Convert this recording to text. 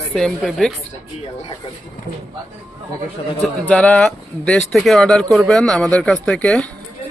Same fabrics. যারা দেশ থেকে অর্ডার করবেন আমাদের কাছ থেকে।